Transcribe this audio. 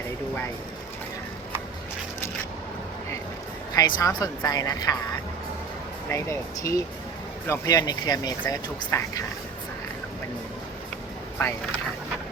ได้ด้วยนะคะ ใครชอบสนใจนะคะ ได้เลยที่ โรงภาพยนตร์ในเครือเมเจอร์ทุกสาขาจ้าวันนี้ ไปนะคะ